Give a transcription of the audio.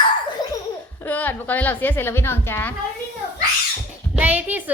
เออบอกเลยเราเสียเสร็จแล้วพี่น้องจ้า ในที่สุด